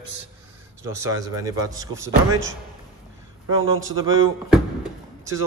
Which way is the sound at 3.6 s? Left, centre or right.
Right.